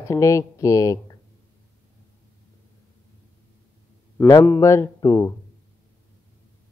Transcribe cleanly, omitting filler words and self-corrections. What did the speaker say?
Birthday cake. Number 2.